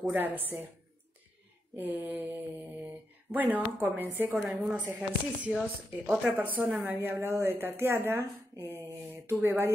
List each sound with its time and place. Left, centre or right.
0.1 s speech: right
1.8 s speech: right
5.5 s speech: centre
6.4 s speech: right